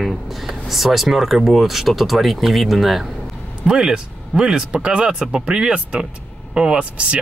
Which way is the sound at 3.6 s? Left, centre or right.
Centre.